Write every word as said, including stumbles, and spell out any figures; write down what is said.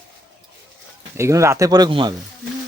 এগুলো রাতে পরে ঘুমাবে।